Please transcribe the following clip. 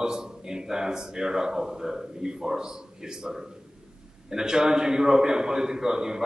Most intense era of the MEFOR's history. In a challenging European political environment,